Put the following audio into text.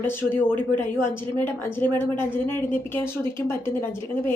ശ്രുതി ഓടിപ്പോയിട്ട് അയ്യോ Anjali madam, Anjali madam ആയിട്ട് അഞ്ജലിനെ എഴുന്നേപ്പിക്കാൻ ശ്രുതിക്കും പറ്റുന്നില്ല. അഞ്ജലിക്ക് അങ്ങ്.